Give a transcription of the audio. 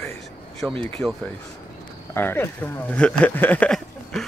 Show me your kill face. All right.